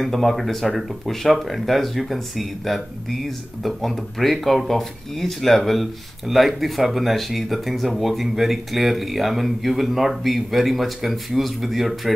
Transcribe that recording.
The market decided to push up, and guys, you can see that on the breakout of each level, like the Fibonacci, the things are working very clearly. I mean, you will not be very much confused with your trading.